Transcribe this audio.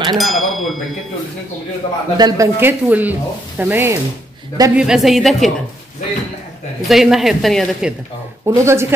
معانا برضه البنكيت والاثنين كومودينو طبعا. ده البنكات تمام. ده بيبقى زي ده كده، زي الناحية الثانية، زي الناحية الثانية ده كده. والاوضه دي.